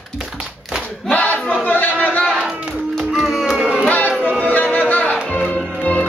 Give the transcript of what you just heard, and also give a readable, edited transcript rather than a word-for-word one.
松本山田、松本山田。